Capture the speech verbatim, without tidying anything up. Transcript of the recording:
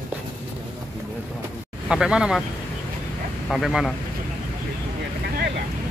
Sampai mana, Mas? Sampai mana?